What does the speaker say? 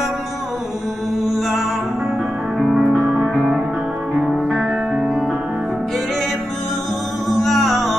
Move on. Yeah, move on.